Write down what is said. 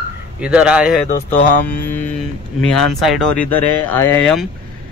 इधर आए हैं दोस्तों हम मिहान साइड और इधर है IIM।